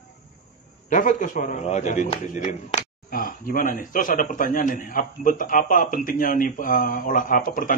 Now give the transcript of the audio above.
David Koswara. Oh, jadi. Nah, gimana nih? Terus ada pertanyaan ini, apa pentingnya nih olah apa pertandingan?